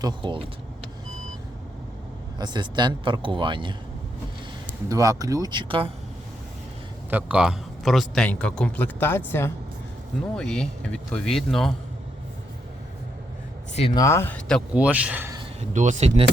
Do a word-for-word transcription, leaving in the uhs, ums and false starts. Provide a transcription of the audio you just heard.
Hold. Асистент паркування. Два ключика. Така простенька комплектація. Ну і, відповідно, ціна також досить.